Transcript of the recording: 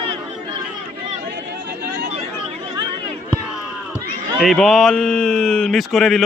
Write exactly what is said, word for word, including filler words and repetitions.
এই ball miss করে দিল।